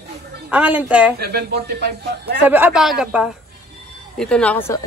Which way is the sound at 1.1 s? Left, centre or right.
Right.